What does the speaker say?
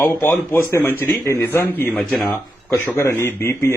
ఆవు పాలు పోస్తే మంచిది. నిజానికి ఈ మధ్యన ఒక షుగర్ అని, బీపీ.